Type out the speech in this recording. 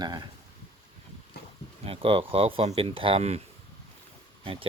นะก็ขอความเป็นธรรม นะ